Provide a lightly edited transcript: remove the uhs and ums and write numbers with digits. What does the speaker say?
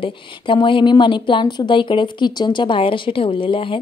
त्यामुळे हे me money प्लांटसुद्धा इकडेच किचनच्या बाहेर असे ठेवलेले आहेत.